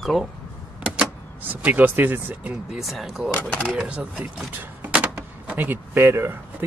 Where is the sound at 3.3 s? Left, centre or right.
Left.